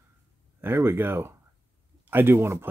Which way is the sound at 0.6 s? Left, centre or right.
Right.